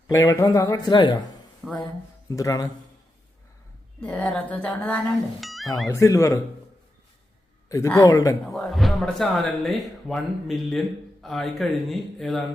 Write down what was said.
Play button എന്താണെന്ന് മനസ്സിലായോ? എന്തിട്ടാണ്? വേറെ സാധനമുണ്ട്. ആ, അത് സിൽവർ, ഇത് ഗോൾഡൻ. നമ്മുടെ ചാനലിന് 1 മില്യൺ ആയി കഴിഞ്ഞ് ഏതാണ്ട്.